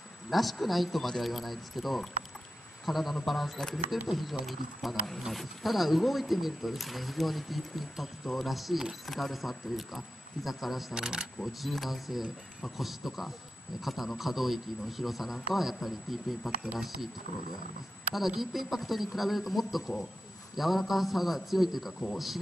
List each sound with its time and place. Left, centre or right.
0.3 s speech: centre
11.0 s speech: centre
11.4 s speech: centre
18.1 s speech: centre